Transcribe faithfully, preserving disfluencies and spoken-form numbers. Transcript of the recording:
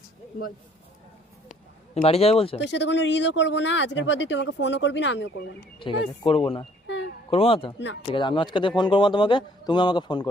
বল। তুমি বাড়ি যাবে বলছো? তোর সাথে কোনো রিলও করবো না আজকের পর দিয়ে, তুই আমাকে ফোনও করবি না, আমিও করবো না। ঠিক আছে, করবো না। হ্যাঁ। করবো না তো? না। ঠিক আছে, আমি আজকে থেকে ফোন করবো না তোমাকে, তুমি আমাকে ফোন করো।